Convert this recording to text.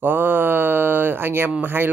Có anh em hay.